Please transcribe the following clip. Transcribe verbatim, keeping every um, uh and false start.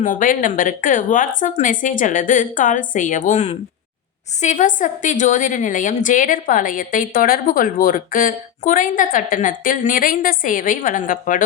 Mobile நம்பருக்கு WhatsApp message அல்லது கால் செய்யவும். சிவசக்தி ஜோதிட நிலையம் ஜேடர்பாளையத்தை தொடர்பு கொள்வோருக்கு குறைந்த கட்டணத்தில் நிறைந்த சேவை வழங்கப்படும்.